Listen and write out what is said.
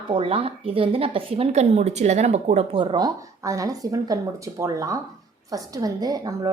போடலாம். இது வந்து நம்ம சிவன் கண் முடிச்சில் தான் நம்ம கூட போடுறோம். அதனால் சிவன் கண் முடிச்சு போடலாம். ஃபஸ்ட்டு வந்து நம்மளோட.